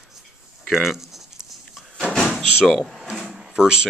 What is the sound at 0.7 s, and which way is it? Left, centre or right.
Speech, centre.